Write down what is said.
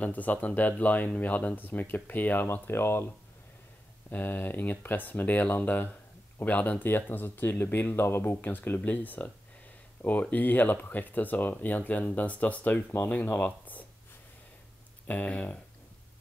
Inte satt en deadline, vi hade inte så mycket PR-material, inget pressmeddelande och vi hade inte gett en så tydlig bild av vad boken skulle bli. Så. Och i hela projektet så egentligen den största utmaningen har varit.